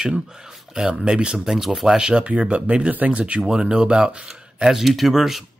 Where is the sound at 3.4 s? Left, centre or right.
Centre.